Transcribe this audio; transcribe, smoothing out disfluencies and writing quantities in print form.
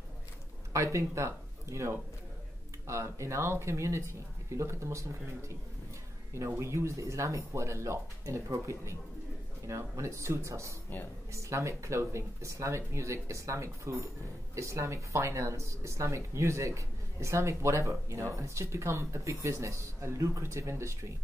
I think that, in our community, if you look at the Muslim community, we use the Islamic word a lot inappropriately, when it suits us. Yeah. Islamic clothing, Islamic music, Islamic food, Islamic finance, Islamic music, Islamic whatever, and it's just become a big business, a lucrative industry.